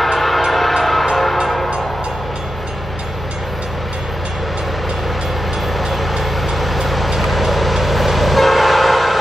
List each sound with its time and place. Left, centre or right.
0.0 s train: centre
5.8 s vehicle: centre